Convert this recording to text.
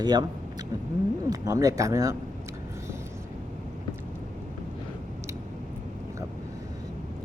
เทียม อื้อหือหอมเลยกันเลยครับ ครับ